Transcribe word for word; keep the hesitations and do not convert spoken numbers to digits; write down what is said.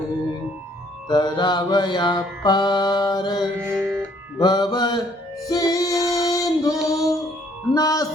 तरावया पार भव सिंधू. ना.